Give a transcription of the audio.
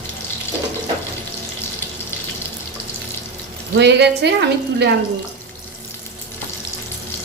হয়ে গেছে, আমি তুলে আনবো।